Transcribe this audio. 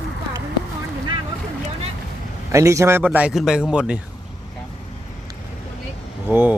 หรือเปล่าไม่รู้นอนอยู่หน้ารถคนเดียวนะ ไอ้นี่ใช่ไหมบันไดขึ้นไปข้างบนนี่ ครับ ตัวเล็ก โอ้โห